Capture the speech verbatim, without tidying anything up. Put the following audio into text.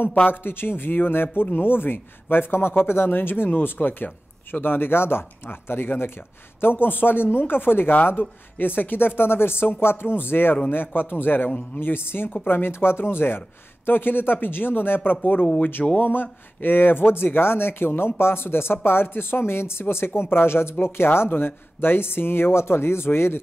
Compacto e te envio, né, por nuvem. Vai ficar uma cópia da NAND minúscula aqui, ó. Deixa eu dar uma ligada, ó. Ah, tá ligando aqui, ó. Então o console nunca foi ligado. Esse aqui deve estar na versão quatro ponto um zero, né? quatro ponto um zero, é um mil e cinco para mente quatro ponto um zero. Então aqui ele tá pedindo, né, para pôr o idioma. É, vou desligar, né, que eu não passo dessa parte, somente se você comprar já desbloqueado, né? Daí sim eu atualizo ele.